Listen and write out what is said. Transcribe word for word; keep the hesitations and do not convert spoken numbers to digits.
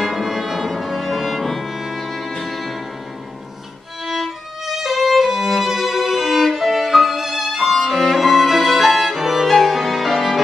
(no speech)